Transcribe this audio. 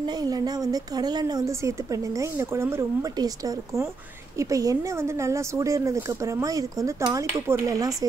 இல்லைன்னா வந்து கடலெண்ணெய் வந்து சேர்த்து பண்ணுங்கள். இந்த குழம்பு ரொம்ப டேஸ்ட்டாக இருக்கும். இப்போ எண்ணெய் வந்து நல்லா சூடேறினதுக்கப்புறமா இதுக்கு வந்து தாளிப்பு பொருளெல்லாம் சேர்த்து.